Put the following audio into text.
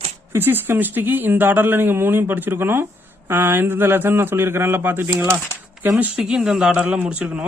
Physics கெமிஸ்ட்ரிக்கு இந்த ஆர்டரில் நீங்கள் மூணையும் படிச்சிருக்கணும். எந்தெந்த லெசன் நான் சொல்லியிருக்கிறேன்ல பார்த்துக்கிட்டீங்களா? கெமிஸ்ட்ரிக்கு இந்தந்த ஆர்டரில் முடிச்சிருக்கணும்.